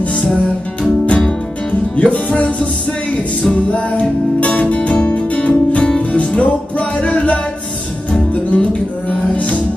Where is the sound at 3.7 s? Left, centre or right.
Left.